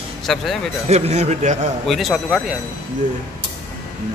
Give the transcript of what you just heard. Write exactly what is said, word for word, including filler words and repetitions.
Sayap-sayapnya beda. Sayapnya beda. Oh, ini suatu karya nih. Iya.